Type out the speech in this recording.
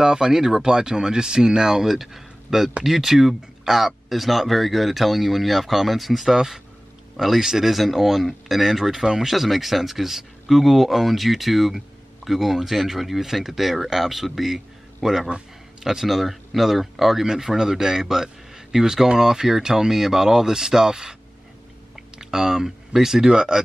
I need to reply to him. I just seen now that the YouTube app is not very good at telling you when you have comments and stuff. At least it isn't on an Android phone, which doesn't make sense because Google owns YouTube, Google owns Android. You would think that their apps would be whatever. That's another argument for another day. But he was going off here telling me about all this stuff. Basically do a